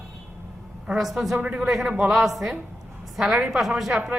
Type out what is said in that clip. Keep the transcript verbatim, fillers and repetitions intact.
রেসপন্সিবিলিটিগুলো এখানে বলা আছে। স্যালারির পাশাপাশি আপনারা।